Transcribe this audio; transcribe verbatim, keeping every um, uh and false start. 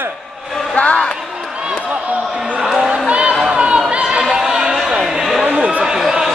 Tak!